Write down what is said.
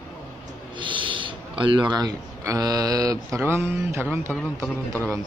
Allora, param, param, param, param, param.